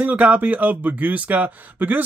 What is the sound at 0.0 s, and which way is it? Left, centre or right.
Speech, centre.